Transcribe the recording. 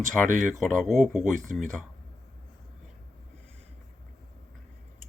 자리일 거라고 보고 있습니다.